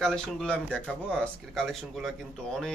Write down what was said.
কালেকশনগুলো আমি দেখাবো। আজকের কালেকশনগুলো কিন্তু অনেক।